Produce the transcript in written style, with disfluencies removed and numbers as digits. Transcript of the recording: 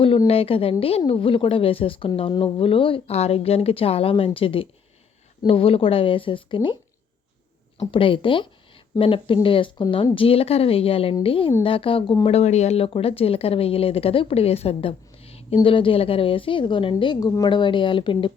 నువ్వులు ఉన్నాయి కదండి, నువ్వులు కూడా వేసేసుకుందాం. నువ్వులు ఆరోగ్యానికి చాలా మంచిది. నువ్వులు కూడా వేసేసుకుని ఇప్పుడైతే మినప్పిండి వేసుకుందాం. జీలకర్ర వేయాలండి. ఇందాక గుమ్మడి వడియాల్లో కూడా జీలకర్ర వేయలేదు కదా, ఇప్పుడు వేసేద్దాం. ఇందులో జీలకర్ర వేసి ఇదిగోనండి గుమ్మడి వడియాల పిండి.